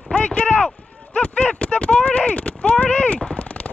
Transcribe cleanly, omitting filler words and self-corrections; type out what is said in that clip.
Hey, get out! The 5th, the 40! 40!